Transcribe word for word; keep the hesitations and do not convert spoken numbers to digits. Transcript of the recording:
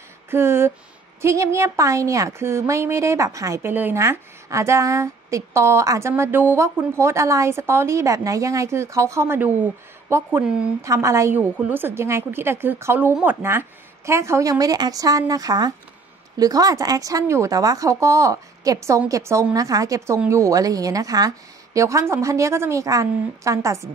คือที่เงียบๆไปเนี่ยคือไม่ไม่ได้แบบหายไปเลยนะ อาจจะติดต่ออาจจะมาดูว่าคุณโพสต์อะไร story แบบไหนยังไงคือเขาเข้ามาดูว่าคุณทำอะไรอยู่ คุณรู้สึกยังไงคุณคิดอะไรคือเขารู้หมดนะ แค่เขายังไม่ได้ action นะคะ หรือเขาอาจจะ action อยู่แต่ว่าเขาก็เก็บทรงเก็บทรงนะคะ เก็บทรงอยู่อะไรอย่างเงี้ยนะคะ เดี๋ยวความสัมพันธ์เนี้ยก็จะมีการการตัดสิน